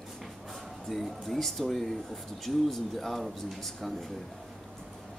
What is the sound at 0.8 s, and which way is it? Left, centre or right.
A woman's voice, centre.